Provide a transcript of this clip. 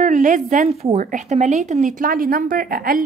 Less than 4، احتمالية ان يطلع لي number أقل.